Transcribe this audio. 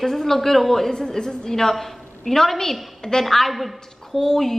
Does this look good or is this, you know what I mean? Then I would call you.